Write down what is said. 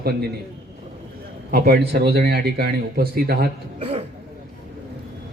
दिनी आपण सर्वजण या ठिकाणी उपस्थित आहात.